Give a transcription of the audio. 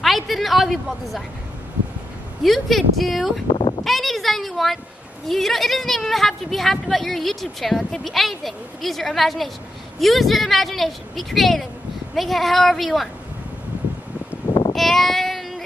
I did an Aubie ball design. You could do any design you want. It doesn't even have to be about your YouTube channel. It could be anything. You could use your imagination. Use your imagination. Be creative. Make it however you want. And